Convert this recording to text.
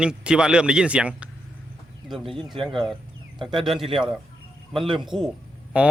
ที่ว่าเริ่มได้ยินเสียง เริ่มได้ยินเสียงก็ตั้งแต่เดือนที่แล้วแล้ว มันเริ่มคู่ อ๋อ